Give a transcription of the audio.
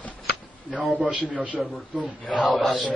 Yahweh Bashem Yahshua Baraktum. Yahweh.